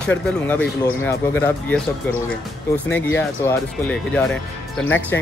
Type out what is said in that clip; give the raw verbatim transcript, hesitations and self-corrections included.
शर्त पे लूँगा भाई व्लॉग में आपको, अगर आप ये सब करोगे। तो उसने किया, तो आज उसको लेके जा रहे हैं। तो नेक्स्ट टाइम।